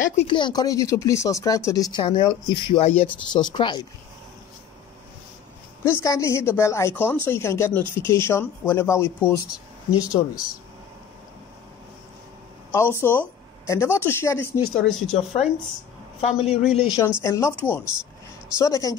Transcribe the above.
I quickly encourage you to please subscribe to this channel if you are yet to subscribe. Please kindly hit the bell icon so you can get notification whenever we post new stories. Also, endeavor to share these new stories with your friends, family, relations, and loved ones so they can